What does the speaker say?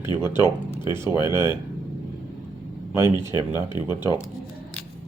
ผิวกระจกสวยๆเลย ไม่มีเข็มนะ ผิวกระจก